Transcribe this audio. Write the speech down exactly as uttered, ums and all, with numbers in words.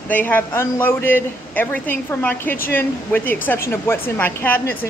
They have unloaded everything from my kitchen with the exception of what's in my cabinets.